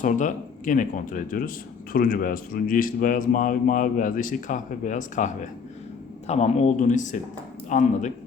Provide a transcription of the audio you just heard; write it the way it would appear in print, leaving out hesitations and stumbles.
Sonra da gene kontrol ediyoruz. Turuncu beyaz, turuncu yeşil beyaz, mavi mavi beyaz, yeşil kahve beyaz kahve. Tamam, olduğunu hissettik. Anladık.